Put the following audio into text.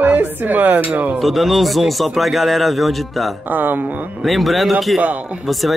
Esse, mano? Tô dando um zoom só pra galera ver onde tá. Ah, mano. Lembrando que você vai